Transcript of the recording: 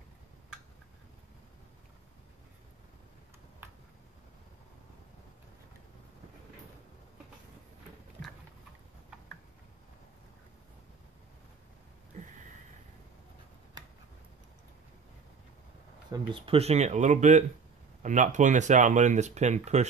So I'm just pushing it a little bit. I'm not pulling this out, I'm letting this pin push